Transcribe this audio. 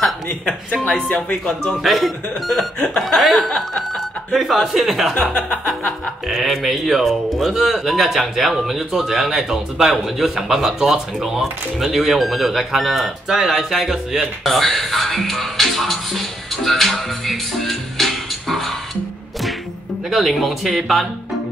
你这样来消费观众。哎，被发现了。哎，没有，我们是人家讲怎样我们就做怎样那种，失败我们就想办法做到成功哦。你们留言我们都有在看呢。再来下一个实验。拿柠檬擦手，再换个电池。那个柠檬切一半。